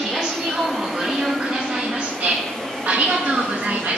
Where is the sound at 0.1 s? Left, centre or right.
Centre.